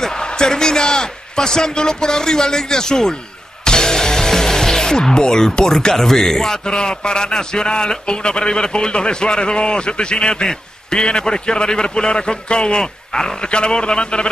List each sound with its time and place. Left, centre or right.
0.0 s a man's voice: centre
3.6 s music: centre
5.9 s speech: centre